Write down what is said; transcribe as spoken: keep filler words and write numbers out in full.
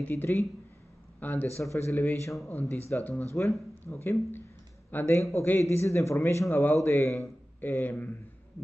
eighty-three, and the surface elevation on this datum as well. Okay, and then okay, this is the information about the um,